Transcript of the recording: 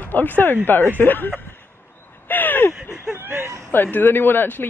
I'm so embarrassed. Like, does anyone actually